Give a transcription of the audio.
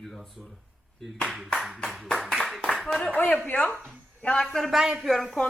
Videodan sonra. Tebrik ediyoruz seni birinci olduğun için. Farı o yapıyor. Yanakları ben yapıyorum.